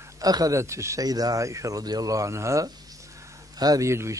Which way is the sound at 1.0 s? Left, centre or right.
Right.